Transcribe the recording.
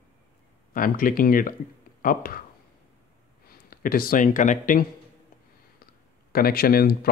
I'm clicking it up. It is saying connecting. Connection in